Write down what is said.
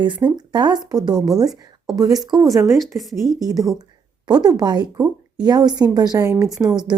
Корисним та сподобалось, обов'язково залиште свій відгук, вподобайку. Я усім бажаю міцного здоров'я.